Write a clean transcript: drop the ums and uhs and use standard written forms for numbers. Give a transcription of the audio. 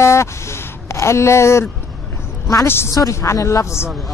معلش سوري عن اللفظ.